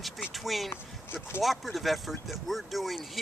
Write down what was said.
Between the cooperative effort that we're doing here.